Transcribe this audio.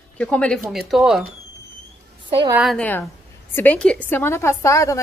Porque como ele vomitou, sei lá, né? Se bem que semana passada